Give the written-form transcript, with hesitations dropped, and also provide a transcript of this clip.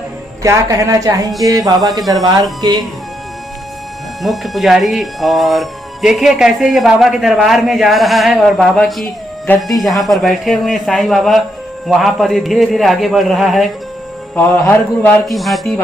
क्या कहना चाहेंगे बाबा के दरबार के मुख्य पुजारी? और देखिए कैसे ये बाबा के दरबार में जा रहा है और बाबा की गद्दी जहाँ पर बैठे हुए हैं साईं बाबा, वहाँ पर ये धीरे धीरे आगे बढ़ रहा है। और हर गुरुवार की भांति।